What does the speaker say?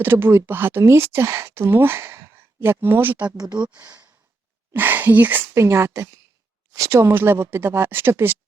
Потребують багато місця, тому як можу, так буду їх спиняти. Що, можливо, що